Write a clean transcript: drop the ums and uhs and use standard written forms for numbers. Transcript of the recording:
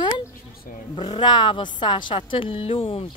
Bravo Sasha, të lumt.